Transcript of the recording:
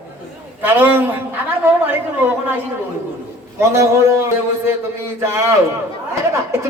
কারণ আমার বউ বাড়িতে বউ, ওখানে আইসি বউ। মনে করো বসে তুমি যাও। আরে বা।